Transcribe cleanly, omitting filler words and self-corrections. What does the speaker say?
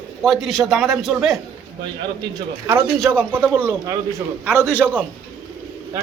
3500। দামাদামি চলবে? ভাই, আরো 300 কম। আরো 300 কম। কত বললো? আরো 200 কম। আরো 200 কম।